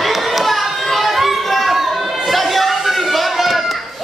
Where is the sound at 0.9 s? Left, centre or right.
Centre.